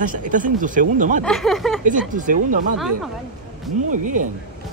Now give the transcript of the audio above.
Estás en tu segundo mate. Ese es tu segundo mate. Ah, vale. Muy bien.